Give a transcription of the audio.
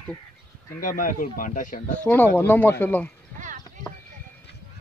چنگا میں کول بھانڈا شانڈا۔ سوہنا ہوانا ماشاءاللہ۔